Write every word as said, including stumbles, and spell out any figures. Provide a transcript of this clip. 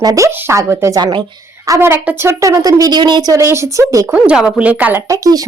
আপনাদের স্বাগত জানাই। আবার একটা ছোট্ট নতুন ভিডিও নিয়ে চলে এসেছি। দেখুন জবা ফুলের কালারটা কি।